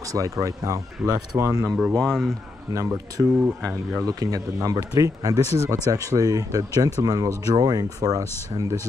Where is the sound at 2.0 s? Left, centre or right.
Centre.